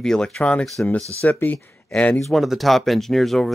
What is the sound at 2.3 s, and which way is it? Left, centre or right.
Speech, centre.